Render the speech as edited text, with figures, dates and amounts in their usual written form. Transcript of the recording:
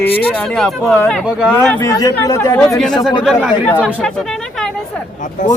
आणि आपण बीजेपीला त्या ठिकाणी support करताय का? पक्षाचे नाही ना, काय नाही सर.